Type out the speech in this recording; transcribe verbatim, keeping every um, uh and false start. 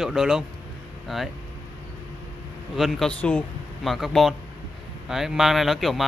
Hiệu Denon. Đấy. Gân cao su, màng carbon. Đấy, màng này nó kiểu màng.